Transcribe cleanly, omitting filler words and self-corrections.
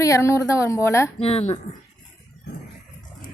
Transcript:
200 தான் வரும் போல். ஆமாம்.